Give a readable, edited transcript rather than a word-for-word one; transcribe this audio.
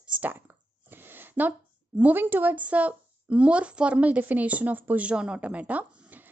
Stack. Now, moving towards a more formal definition of pushdown automata.